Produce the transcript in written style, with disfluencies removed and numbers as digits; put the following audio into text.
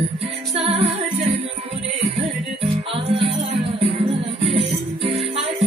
साजन मोरे घर आए।